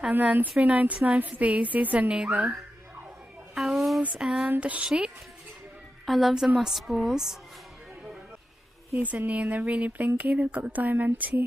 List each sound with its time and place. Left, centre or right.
0.1 s speech: right
3.5 s a sound: centre
4.2 s speech: centre
4.5 s speech: right
6.0 s a woman's voice: centre
9.0 s speech: right